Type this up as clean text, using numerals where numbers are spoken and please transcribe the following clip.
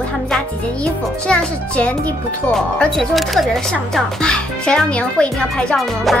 他们家几件衣服，实际上是真的不错，而且就是特别的上照。唉，谁让年会一定要拍照呢？好。